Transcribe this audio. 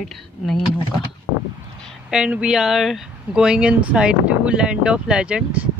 नहीं होगा। And we are going inside to Land of Legends.